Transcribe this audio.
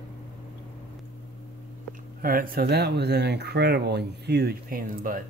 Alright, so that was an incredible, huge pain in the butt.